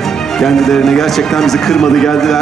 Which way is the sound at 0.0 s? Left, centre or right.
Centre.